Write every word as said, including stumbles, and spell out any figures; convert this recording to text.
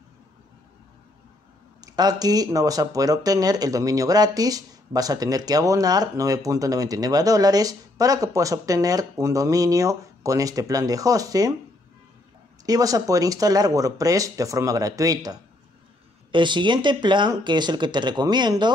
Aquí no vas a poder obtener el dominio gratis, vas a tener que abonar nueve punto noventa y nueve dólares para que puedas obtener un dominio con este plan de hosting y vas a poder instalar WordPress de forma gratuita. El siguiente plan, que es el que te recomiendo,